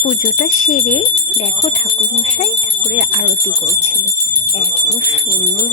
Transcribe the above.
পুজোটা সেরে দেখো ঠাকুরমশাই ঠাকুরের আরতি করছিল, এত সুন্দর।